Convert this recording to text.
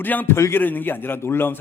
우리랑 별개로 있는 게 아니라 놀라운.